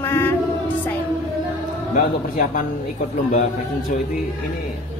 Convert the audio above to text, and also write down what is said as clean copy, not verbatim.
Desain. Mbak, untuk persiapan ikut lomba fashion show ini.